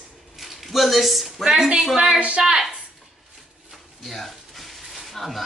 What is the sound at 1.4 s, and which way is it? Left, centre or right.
A woman's voice, centre.